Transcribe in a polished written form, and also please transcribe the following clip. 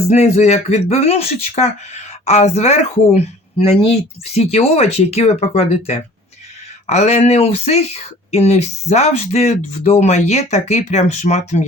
Знизу як відбивнушечка, а зверху на ній всі ті овочі, які ви покладете. Але не у всіх і не завжди вдома є такий прям шмат м'яса.